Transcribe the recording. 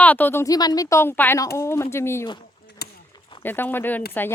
ตัวตรงที่มันไม่ตรงไปเนาะโอ้มันจะมีอยู่ เดี๋ยวต้องมาเดินสาย